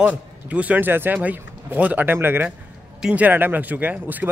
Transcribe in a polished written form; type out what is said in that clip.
और जो स्टूडेंट्स ऐसे हैं भाई बहुत अटैम्प्ट लग रहे हैं, 3-4 अटैम्प्ट लग चुके हैं, उसके बाद।